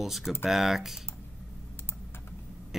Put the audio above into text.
Go back.